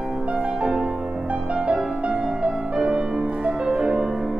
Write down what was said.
(no speech)